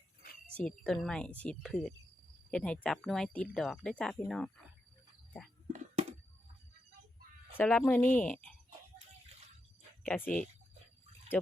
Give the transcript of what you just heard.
ฉีดต้นไม้ ฉีดพืช เฮ็ดให้จับหน่วยติดดอกเด้อจ้าพี่น้อง จ้ะ สำหรับมื้อนี้ก็สิ